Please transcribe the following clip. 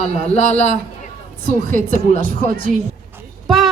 La la la. Suchy cebularz wchodzi.